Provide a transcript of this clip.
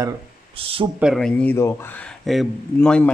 Súper reñido, no hay manera.